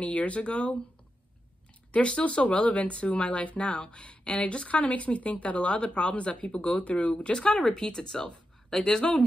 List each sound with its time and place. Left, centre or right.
0.0 s speech: left
1.9 s speech: left